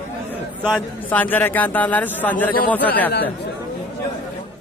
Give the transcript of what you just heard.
Sanjar aka tanlari Sanjar aka mol sotyapti.